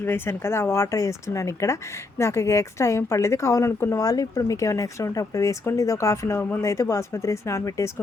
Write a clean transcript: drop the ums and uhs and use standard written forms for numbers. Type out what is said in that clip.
వేసాను కదా, ఆ వాటర్ వేస్తున్నాను ఇక్కడ. నాకు ఎక్స్ట్రా ఏం పడలేదు. కావాలనుకున్న వాళ్ళు ఇప్పుడు మీకు ఏమైనా ఎక్స్ట్రా ఉంటే అప్పుడు వేసుకోండి. ఇది ఒక half an hour ముందు అయితే బాస్మతి రైస్ నానబెట్టేసుకుని.